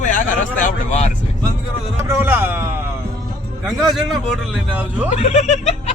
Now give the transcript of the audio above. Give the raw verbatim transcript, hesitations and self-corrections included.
ભાઈ, આગળ રસ્તે આપણે વાર છે. બંધ કરો જરા. આપણે ઓલા ગંગાજળના બોટલ લઈને આવજો.